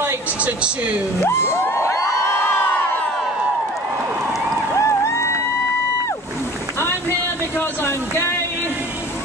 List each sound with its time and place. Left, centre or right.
0.4 s speech: centre
1.2 s crowd: left
4.7 s a sound: left
7.5 s speech: left